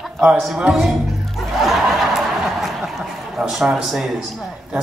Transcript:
All right, see what I was trying to say is that's.